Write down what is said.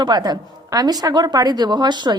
পাতা। আমি সাগর পাড়ি দেব হর্ষই।